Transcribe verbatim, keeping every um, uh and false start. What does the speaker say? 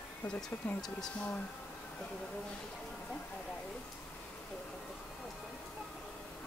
I was expecting it to be smaller. If you ever want to check the Vampire Diaries, it was like this.